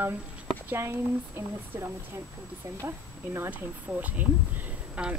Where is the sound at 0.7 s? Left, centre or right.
Right.